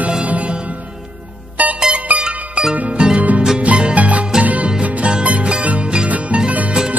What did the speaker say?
(no speech)